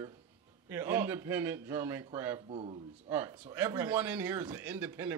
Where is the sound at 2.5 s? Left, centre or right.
Centre.